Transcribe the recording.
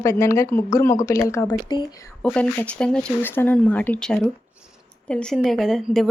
పెద్దనాన్నగారికి ముగ్గురు మగపిల్లలు కాబట్టి ఒకరిని ఖచ్చితంగా చూస్తానని మాట ఇచ్చారు. తెలిసిందే కదా, దేవుడు.